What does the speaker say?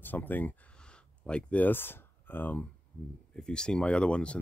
Something like this. If you've seen my other ones in